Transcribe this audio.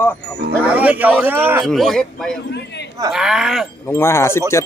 ลงมา 57